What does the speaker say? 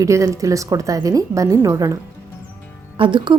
ವಿಡಿಯೋದಲ್ಲಿ ತಿಳಿಸ್ಕೊಡ್ತಾ ಇದ್ದೀನಿ, ಬನ್ನಿ ನೋಡೋಣ. ಅದಕ್ಕೂ.